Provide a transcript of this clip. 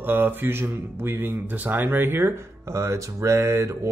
Fusion weaving design right here. It's red,